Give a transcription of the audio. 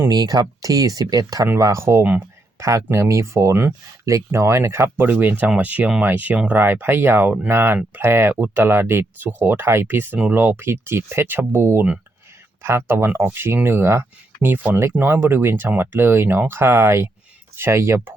งนี้ครับที่ 11 ธันวาคม ภาคเหนือมีฝนเล็กน้อยนะครับ บริเวณจังหวัดเชียงใหม่ เชียงราย พะเยา น่าน แพร่ อุตรดิตถ์ สุโขทัย พิษณุโลก พิจิตร เพชรบูรณ์ ภาคตะวันออกเฉียงเหนือ มีฝนเล็กน้อยบริเวณจังหวัดเลย หนองคาย ชัย